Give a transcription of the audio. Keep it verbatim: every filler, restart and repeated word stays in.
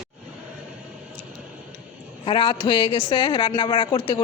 রাত হয়ে গেছে, রান্না বাড়া করতে।